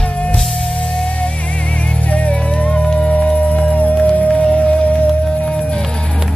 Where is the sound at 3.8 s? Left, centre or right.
Left.